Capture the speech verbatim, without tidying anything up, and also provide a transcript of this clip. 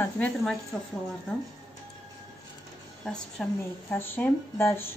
Сантиметр ма китфа фуровардам. Расмша мекашем. Дальше.